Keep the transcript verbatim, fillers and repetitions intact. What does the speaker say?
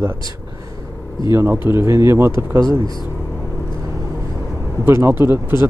E eu na altura vendi a moto por causa disso. Depois na altura, depois.